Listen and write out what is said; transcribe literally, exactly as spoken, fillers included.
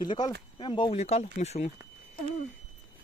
Ilikal, em bo ilikal mishung.